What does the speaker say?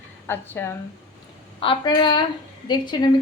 আচ্ছা, আপনারা দেখছেন আমি।